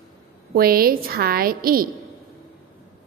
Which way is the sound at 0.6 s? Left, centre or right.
Right.